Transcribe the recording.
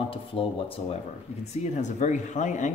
To flow whatsoever. You can see it has a very high angle.